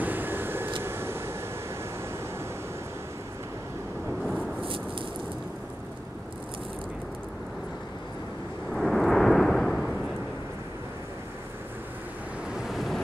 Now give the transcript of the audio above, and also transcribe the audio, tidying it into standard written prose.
(no speech)